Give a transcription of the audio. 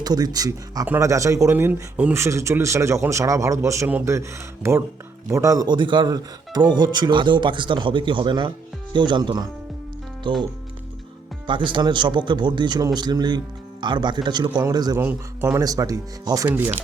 দিচ্ছি, আপনারা যাচাই করে নিন। 1946 সালে যখন সারা ভারতবর্ষের মধ্যে ভোটার অধিকার প্রয়োগ হচ্ছিল, আদৌ পাকিস্তান হবে কি হবে না কেউ জানতো না। তো পাকিস্তানের সপক্ষে ভোট দিয়েছিল মুসলিম লীগ, আর বাকিটা ছিল কংগ্রেস এবং communist party of India.